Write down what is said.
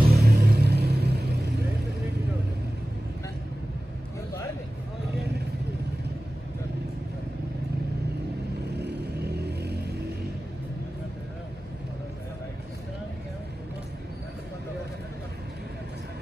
(no speech)